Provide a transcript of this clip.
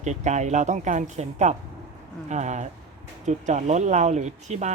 ไกลๆเราต้องการเข็นกลับ จุดจอดรถเราหรือที่บ้าน